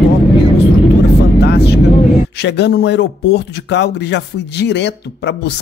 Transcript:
Top mesmo, estrutura fantástica. Chegando no aeroporto de Calgary, já fui direto para buscar.